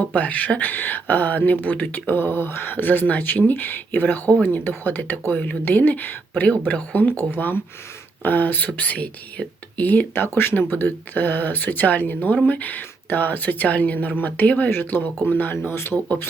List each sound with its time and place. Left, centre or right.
0.1 s a woman's voice: left
14.7 s speech: left